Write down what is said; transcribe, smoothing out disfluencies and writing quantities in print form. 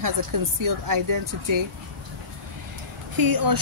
Has a concealed identity. He or